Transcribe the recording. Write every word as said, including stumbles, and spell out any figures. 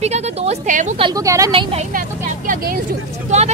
का अगर दोस्त है, वो कल को कह रहा है नहीं भाई मैं तो कैब के अगेंस्ट हूँ, तो आप।